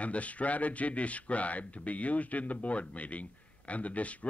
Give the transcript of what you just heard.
And the strategy described to be used in the board meeting and the